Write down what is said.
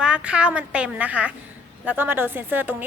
ว่าข้าวมันเต็มนะคะ แล้วก็มาโดนเซ็นเซอร์ตรงนี้